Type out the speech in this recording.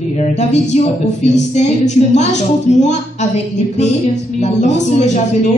David dit aux Philistins, tu marches contre moi avec l'épée, la lance et le javelot.